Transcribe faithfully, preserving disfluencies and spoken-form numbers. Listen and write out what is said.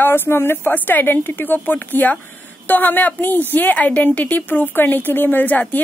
और उसमें हमने फर्स्ट आइडेंटिटी को पुट किया तो हमें अपनी ये आइडेंटिटी प्रूव करने के लिए मिल जाती है।